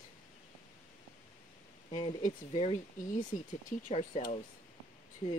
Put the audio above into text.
And it's very easy to teach ourselves to